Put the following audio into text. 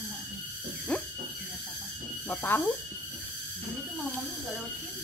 Nggak tahu. Ini tuh malam-malam nggak lewat sini.